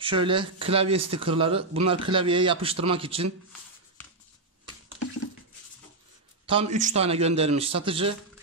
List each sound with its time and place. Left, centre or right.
0.0 s speech: centre
6.4 s speech: centre